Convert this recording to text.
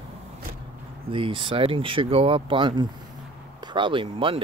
The siding should go up on probably Monday.